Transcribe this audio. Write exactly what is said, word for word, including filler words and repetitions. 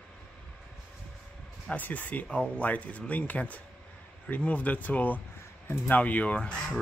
As you see, all light is blinked. Remove the tool, and now you're